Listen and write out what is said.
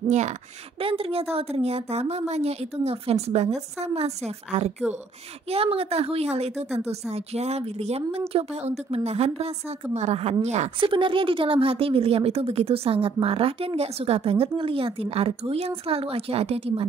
Dan ternyata, oh ternyata mamanya itu ngefans banget sama Chef Argo. Ya, mengetahui hal itu tentu saja William mencoba untuk menahan rasa kemarahannya. Sebenarnya di dalam hati William itu begitu sangat marah dan gak suka banget ngeliatin Argo yang selalu aja ada di mana.